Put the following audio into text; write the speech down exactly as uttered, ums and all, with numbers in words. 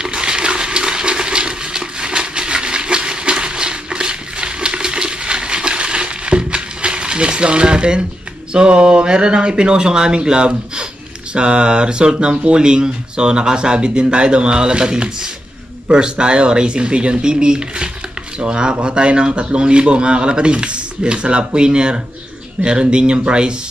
Mix lang natin. So, meron nang ipinost yung aming club sa result ng pooling. So, nakasabit din tayo doon mga kalapatids. First tayo, Racing Pigeon T V. So, nakakuha tayo ng tatlong libo mga kalapatids. Then sa lap winner, meron din yung prize.